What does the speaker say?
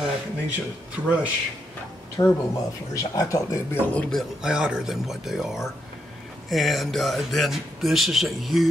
And these are Thrush turbo mufflers. I thought they'd be a little bit louder than what they are. And then this is a